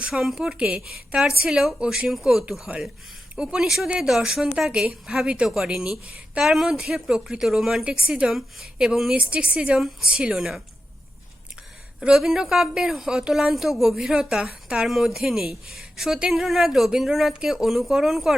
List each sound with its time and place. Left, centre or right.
0.1 s a woman's voice: centre
9.1 s speech: right
9.7 s speech: centre
11.9 s a woman's voice: centre